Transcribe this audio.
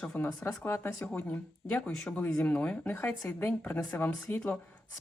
У нас розклад на сьогодні. Дякую, що були зі мною. Нехай цей день принесе вам світло.